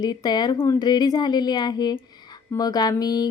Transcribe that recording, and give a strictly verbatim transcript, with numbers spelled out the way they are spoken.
तयार होऊन रेडी झालेली आहे. मग आम्ही.